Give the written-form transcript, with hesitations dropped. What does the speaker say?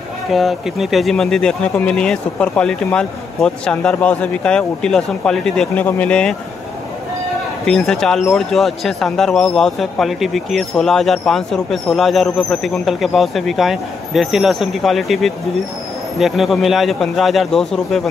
क्या कितनी तेज़ी मंदी देखने को मिली है। सुपर क्वालिटी माल बहुत शानदार भाव से बिका है। ऊटी लहसुन क्वालिटी देखने को मिले हैं 3 से 4 लोड जो अच्छे शानदार भाव से क्वालिटी बिकी है। 16,500 रुपये, 16,000 रुपये प्रति क्विंटल के भाव से बिका है। देसी लहसुन की क्वालिटी भी देखने को मिला है जो 15,200 रुपये,